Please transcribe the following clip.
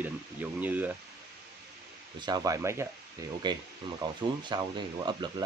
Định, ví dụ như sau vài mấy á thì ok, nhưng mà còn xuống sau thì áp lực.